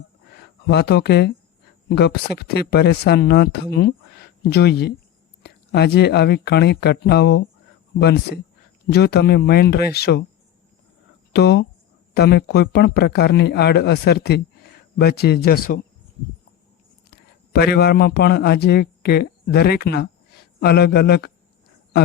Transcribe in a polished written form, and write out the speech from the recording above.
વાતો કે ગપસપથી પરેશાન ન થવું જોઈએ. આજે આવી ઘણી ઘટનાઓ બનશે. જો તમે મૌન રહેશો તો તમે કોઈપણ પ્રકારની આડઅસરથી બચી જશો. પરિવારમાં પણ આજે કે દરેકના અલગ અલગ.